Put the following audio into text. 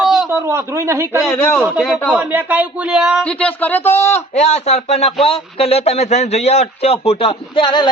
તો રોધરુંય નહીં કર્યું. એ રહ્યો, કૂતરો તો ટેટો. મેં કાંઈ કુલ્યા. તી ટેસ્ટ કરે તો. એ આ સરપંચ ના કહો કે લ્યો તમે જઈને જોઈ આવો ચેવો ફૂટો ત્યારે.